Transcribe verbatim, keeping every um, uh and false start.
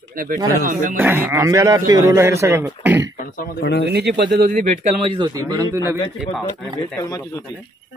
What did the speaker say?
नाही, भेट आंब्यामध्ये आंब्याला, पेरूला हे सगळं. जुनी जी पद्धत होती ती भेट कलमाचीच होती, परंतु नवीन पद्धत ही भेट कलमाचीच होती.